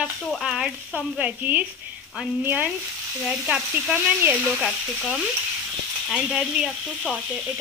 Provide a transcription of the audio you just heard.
Have to add some veggies, onions, red capsicum and yellow capsicum, and then we have to saute it.